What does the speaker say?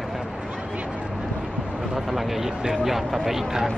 นะครับ แล้วก็กำลังจะเดินย้อนกลับไปอีกทาง